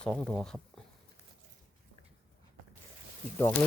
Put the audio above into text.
สองดอกครับ อีกดอกหนึ่ง